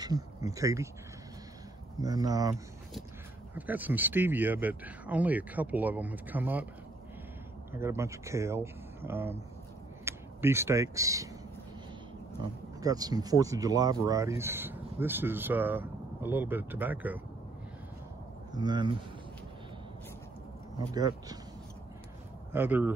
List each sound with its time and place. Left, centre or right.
0.0 s speech: centre
2.0 s speech: centre
3.5 s speech: centre
7.7 s speech: centre
12.8 s speech: centre
18.5 s speech: centre
20.7 s speech: centre
22.5 s speech: centre